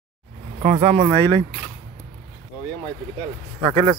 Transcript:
¿Cómo estamos, Maylin? Todo bien, maestro, ¿qué tal? ¿A qué les